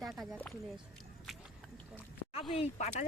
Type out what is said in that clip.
দেখা যাক, চলে এসো। এই পাটা।